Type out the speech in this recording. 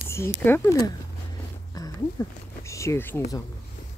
Šikovná. Ano. Všichni za mnou.